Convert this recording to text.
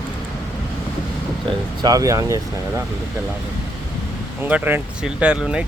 చావి on చేసిన కదా, అందుకే లాభం. ముంగట రెండు సిల్ టైర్లు ఉన్నాయి.